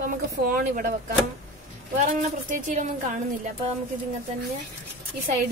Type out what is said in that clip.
നമുക്ക് ഫോൺ ഇവിടെ വെക്കാം. വേറെ അങ്ങനെ പ്രത്യേകിച്ച് ഇതിലൊന്നും കാണുന്നില്ല. അപ്പൊ നമുക്കിതിങ്ങനെ തന്നെ ഈ സൈഡിൽ.